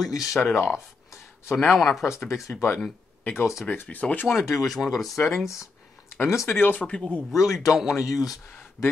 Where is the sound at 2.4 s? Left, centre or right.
Left.